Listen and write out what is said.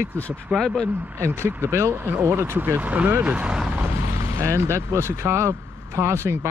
Click the subscribe button and click the bell in order to get alerted. And that was a car passing by.